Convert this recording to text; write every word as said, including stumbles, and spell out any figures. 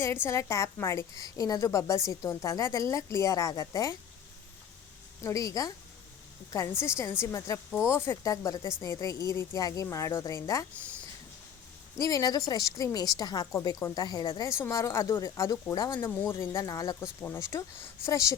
ಎರಡು ಸಲ ಟ್ಯಾಪ್ ಮಾಡಿ, ಏನಾದರೂ ಬಬ್ಬಲ್ಸ್ ಇತ್ತು ಅಂತಂದರೆ ಅದೆಲ್ಲ ಕ್ಲಿಯರ್ ಆಗತ್ತೆ. ನೋಡಿ, ಈಗ ಕನ್ಸಿಸ್ಟೆನ್ಸಿ ಮಾತ್ರ ಪರ್ಫೆಕ್ಟಾಗಿ ಬರುತ್ತೆ ಸ್ನೇಹಿತರೆ. ಈ ರೀತಿಯಾಗಿ ಮಾಡೋದ್ರಿಂದ ನೀವೇನಾದರೂ ಫ್ರೆಶ್ ಕ್ರೀಮ್ ಎಷ್ಟು ಹಾಕ್ಕೋಬೇಕು ಅಂತ ಹೇಳಿದ್ರೆ ಸುಮಾರು ಅದು ಅದು ಕೂಡ ಒಂದು ಮೂರರಿಂದ ನಾಲ್ಕು ಸ್ಪೂನಷ್ಟು ಫ್ರೆಶ್.